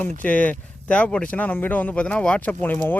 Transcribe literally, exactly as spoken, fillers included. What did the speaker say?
தேவைப்பட்டுச்சுன்னா நம்ம வந்து பார்த்தீங்கன்னா வாட்ஸ்அப் மூலியமாவோ.